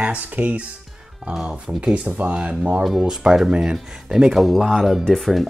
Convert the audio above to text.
Case from Casetify, Marvel, Spider-Man. They make a lot of different